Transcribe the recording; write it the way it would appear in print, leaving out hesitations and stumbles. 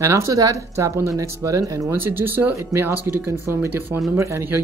And after that, tap on the next button, and once you do so, it may ask you to confirm with your phone number, and here